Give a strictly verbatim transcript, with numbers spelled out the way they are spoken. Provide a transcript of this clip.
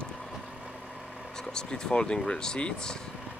It's got split folding rear seats.